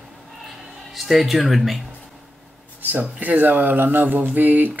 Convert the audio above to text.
Stay tuned with me. So this is our Lenovo V.